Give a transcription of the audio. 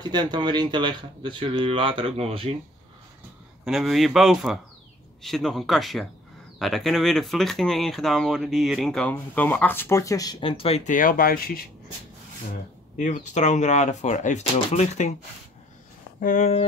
Die tent dan weer in te leggen. Dat zullen jullie later ook nog wel zien. Dan hebben we hierboven zit nog een kastje. Nou, daar kunnen weer de verlichtingen in gedaan worden die hierin komen. Er komen 8 spotjes en 2 TL-buisjes. Hier wat stroomdraden voor eventueel verlichting.